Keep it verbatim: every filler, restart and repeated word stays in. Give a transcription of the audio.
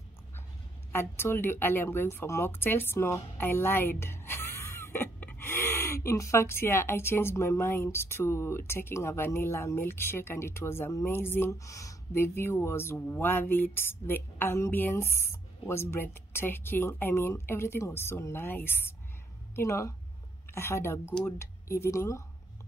I told you earlier I'm going for mocktails. No, I lied. In fact, yeah, I changed my mind to taking a vanilla milkshake, and it was amazing. The view was worth it. The ambience was breathtaking. I mean, everything was so nice. You know, I had a good evening.